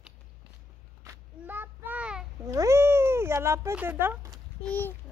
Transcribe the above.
Lapin. Oui, il y a lapin dedans. Oui.